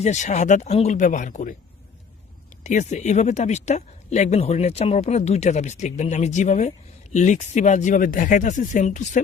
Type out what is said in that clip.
নিজের শাহাদাত আঙ্গুল ব্যবহার করে, ঠিক আছে? এইভাবে তাবিজটা লিখবেন। হরিণের চামড়ার উপরে দুইটা তাবিজ লিখবেন। আমি যেভাবে লিখছি বা যেভাবে দেখাইতেছি same to same.